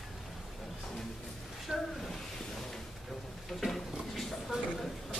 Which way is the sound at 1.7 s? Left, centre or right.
Centre.